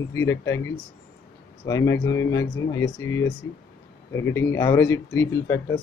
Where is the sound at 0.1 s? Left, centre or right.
Centre.